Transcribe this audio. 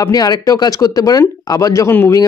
আপনি আরেকটাও কাজ করতে পারেন, আবার যখন মুভিং